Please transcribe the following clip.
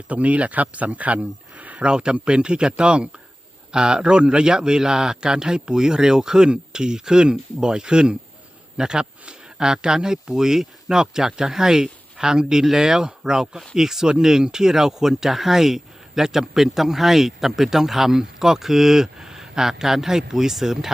ตรงนี้แหละครับสำคัญเราจำเป็นที่จะต้อง ร่นระยะเวลาการให้ปุ๋ยเร็วขึ้นถี่ขึ้นบ่อยขึ้น นะครับ การให้ปุ๋ยนอกจากจะให้ทางดินแล้วเราก็อีกส่วนหนึ่งที่เราควรจะให้และจำเป็นต้องให้จำเป็นต้องทำก็คือ การให้ปุ๋ยเสริม